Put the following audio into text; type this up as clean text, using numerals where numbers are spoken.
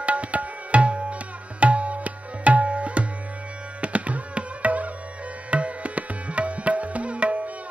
(no speech)